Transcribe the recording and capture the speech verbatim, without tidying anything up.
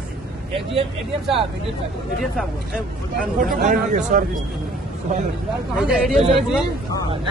ADM ADM Saheb, ADM Saheb, ADM Saheb, ADM Saheb.